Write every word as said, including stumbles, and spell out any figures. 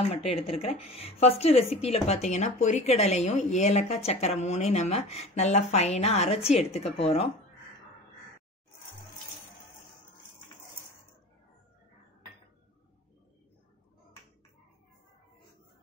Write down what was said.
மட்டும் எடுத்திருக்கிறேன். ஃபர்ஸ்ட் ரெசிபியில் பார்த்தீங்கன்னா பொரிக்கடலையும் ஏலக்காய் சர்க்கரை மூணையும் நம்ம நல்லா ஃபைனாக அரைச்சி எடுத்துக்க போகிறோம்.